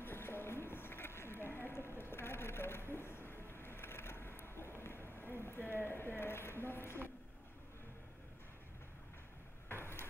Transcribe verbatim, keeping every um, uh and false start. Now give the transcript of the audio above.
The Jones, and the head of the private office, and uh, the.